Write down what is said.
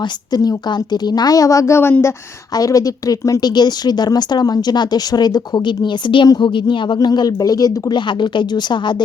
ಮಸ್ತ್ ನೀವು ಕಾಣ್ತೀರಿ. ನಾ ಯಾವಾಗ ಒಂದು ಆಯುರ್ವೇದಿಕ್ ಟ್ರೀಟ್ಮೆಂಟಿಗೆ ಶ್ರೀ ಧರ್ಮಸ್ಥಳ ಮಂಜುನಾಥೇಶ್ವರ ಇದಕ್ಕೆ ಹೋಗಿದ್ನಿ, SDMಗೆ ಹೋಗಿದ್ನಿ. ಅವಾಗ ನಂಗೆ ಅಲ್ಲಿ ಬೆಳಗ್ಗೆ ಎದ್ದ ಕೂಡಲೇ ಹಾಗಲಕಾಯಿ ಜ್ಯೂಸ ಅದು.